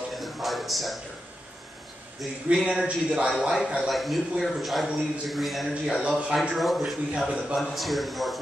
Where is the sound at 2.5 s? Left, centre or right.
Centre.